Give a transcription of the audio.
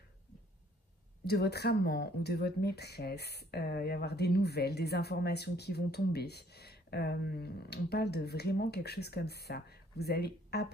De votre amant ou de votre maîtresse, il va y avoir des nouvelles, des informations qui vont tomber. On parle de vraiment quelque chose comme ça. Vous allez